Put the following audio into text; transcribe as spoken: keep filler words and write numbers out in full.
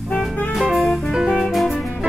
(no speech)